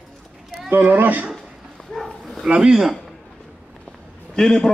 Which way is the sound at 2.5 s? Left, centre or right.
Centre.